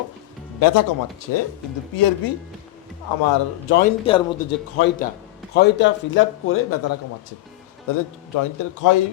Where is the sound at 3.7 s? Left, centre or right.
Left.